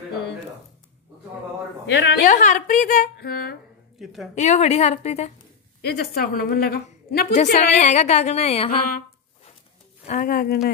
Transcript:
ये हरप्रीत है। हां किथे? ये खड़ी हरप्रीत है। ये जस्सा होना मन लगा ना। जस्सा नहीं हैगा, गगन है। हां आ गगन।